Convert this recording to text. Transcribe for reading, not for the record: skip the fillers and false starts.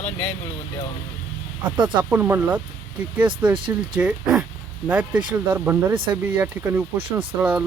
न्याय मिळवून द्यावा म्हणून. आताच आपण म्हणलात की केस तहसीलचे नायब तहसीलदार भंडारे साहेब या ठिकाणी उपोषण स्थळाला.